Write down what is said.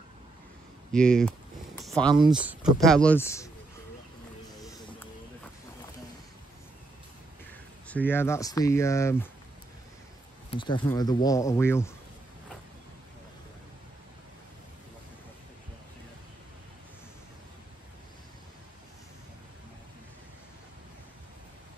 Your fans, propellers. So yeah, that's definitely the water wheel.